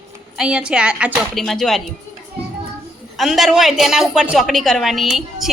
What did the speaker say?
અહીંયા છે આ ચોપડીમાં જો આ રહ્યું. અંદર હોય તેના ઉપર ચોકડી કરવાની છે.